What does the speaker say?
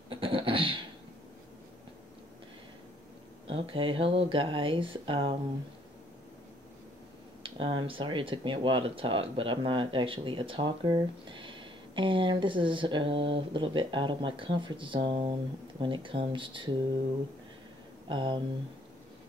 Okay, hello guys. I'm sorry it took me a while to talk, but I'm not actually a talker. And this is a little bit out of my comfort zone when it comes to